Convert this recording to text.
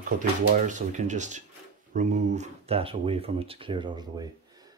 Cut these wires so we can just remove that away from it to clear it out of the way.